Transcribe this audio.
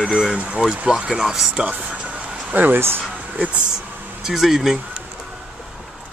Doing always blocking off stuff. Anyways, it's Tuesday evening.